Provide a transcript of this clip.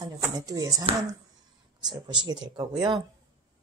여기 네트위에서 하는 것을 보시게 될 거고요.